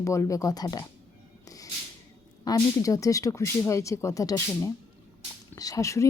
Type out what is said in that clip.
বলবে কথাটা। আমি যথেষ্ট খুশি হয়েছি কথাটা শুনে। শাশুড়ি।